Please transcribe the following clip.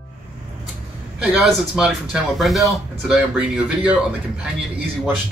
Hey guys, it's Marty from Tamworth Brendale, and today I'm bringing you a video on the Companion Easy Wash